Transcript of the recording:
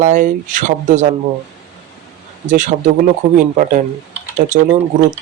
শব্দ জানবো, যে শব্দগুলো খুবই ইম্পর্টেন্ট। তা চলুন গুরুত্ব।